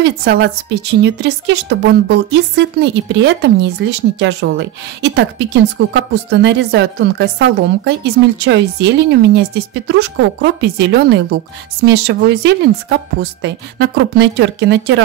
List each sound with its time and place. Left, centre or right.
0.0 s a woman's voice: right